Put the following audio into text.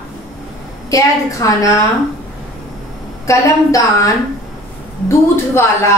कैद खाना, कलमदान, दूध वाला।